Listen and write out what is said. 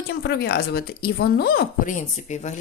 Потім пров'язувати. І воно, в принципі, виглядає.